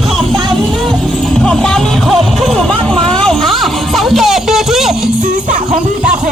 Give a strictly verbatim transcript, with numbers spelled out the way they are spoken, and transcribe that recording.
ขอบตามีขอบตามีขนขึ้นอยู่มากมายอ่ะสังเกตดูที่ศีรษะของพี่ตาโข